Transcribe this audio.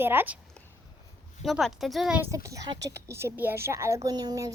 Zbierać. No patrzcie, tutaj jest taki haczyk i się bierze, ale go nie umiem.